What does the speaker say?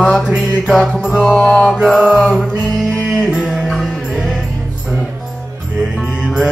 Смотри, как много в мире ленинцев, Ленин.